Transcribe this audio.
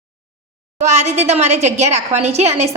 તો આ રીતે તમારે જગ્યા રાખવાની છે અને.